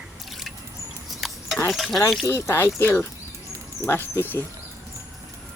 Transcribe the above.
আর ছড়াইছি তাই তেল বাঁচতেছে।